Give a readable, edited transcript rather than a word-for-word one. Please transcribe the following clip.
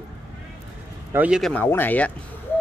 Đối với cái mẫu này á.